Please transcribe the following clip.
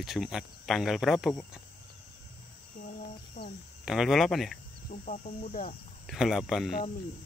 Jumat tanggal berapa, Bu? 28. Tanggal 28 ya? Sumpah Pemuda. 28. Kami.